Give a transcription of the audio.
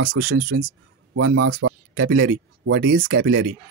Question students, 1 marks for capillary. What is capillary?